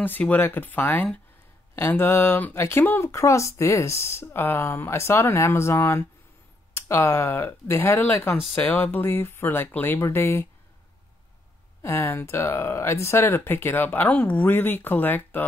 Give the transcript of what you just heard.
See what I could find. And I came across this. I saw it on Amazon. They had it like on sale, I believe, for like Labor Day. And I decided to pick it up. I don't really collect